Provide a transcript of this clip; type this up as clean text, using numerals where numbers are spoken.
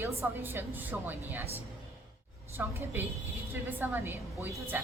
Real solution সময় নিয়ে আসে। সংক্ষেপে, ইরিত্রে ভিসা মানে বৈধ।